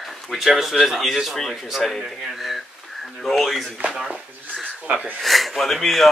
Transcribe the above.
Whichever suit is the easiest for you, you can recite anything. They're all easy. Okay. Well, let me.